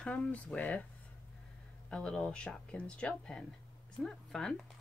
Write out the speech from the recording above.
Comes with a little Shopkins gel pen. Isn't that fun?